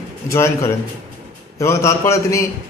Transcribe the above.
join করেন এবং তারপরে তিনি